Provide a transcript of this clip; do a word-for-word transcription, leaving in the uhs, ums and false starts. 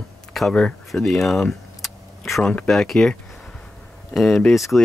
Cover for the um, trunk back here. And basically